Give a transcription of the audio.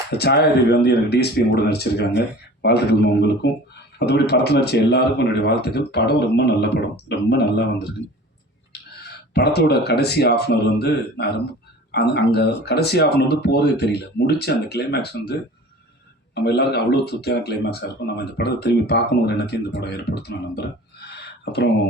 சாயாதேவி வந்து எனக்கு டிஎஸ்பி கூட நடிச்சிருக்காங்க. வாழ்த்துக்கள் உங்களுக்கும். மற்றபடி படத்தில் நடித்த எல்லாருக்கும் என்னுடைய வாழ்த்துக்கள். படம் ரொம்ப நல்ல படம், ரொம்ப நல்லா வந்திருக்கு. படத்தோட கடைசி of an hour வந்து நான் ரொம்ப அங்கே கடைசி of an hour வந்து போகிறதே தெரியல. முடிச்சு அந்த கிளைமேக்ஸ் வந்து நம்ம எல்லாருக்கும் அவ்வளோ திருப்தியான கிளைமேக்ஸாக இருக்கும். நம்ம இந்த படத்தை திரும்பி பார்க்கணுங்கிற எண்ணத்தையும் இந்த படம் ஏற்படுத்தும் நான் நம்புகிறேன். அப்புறம்.